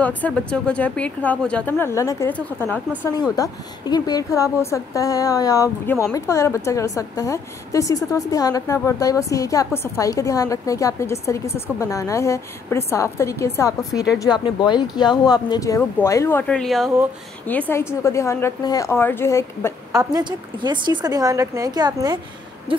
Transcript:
अक्सर बच्चों का जो है पेट ख़राब हो जाता है, मतलब अल्लाह ना करे तो ख़तरनाक मसला नहीं होता, लेकिन पेट ख़राब हो सकता है या ये वॉमिट वगैरह बच्चा कर सकता है। तो इस चीज़ का थोड़ा सा ध्यान रखना पड़ता है। बस ये कि आपको सफाई का ध्यान रखना है कि आपने जिस तरीके से इसको बनाना है बड़े साफ़ तरीके से, आपका फीडर जो आपने बॉयल किया हो, आपने जो है वो बॉयल वाटर लिया हो, ये सारी चीज़ों का ध्यान रखना है। और जो है आपने अच्छा ये इस चीज़ का ध्यान रखना है कि आपने जो